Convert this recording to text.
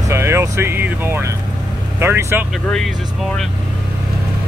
It's a LCE the morning. 30-something degrees this morning.